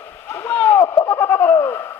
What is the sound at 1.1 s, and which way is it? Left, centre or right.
Bird, left.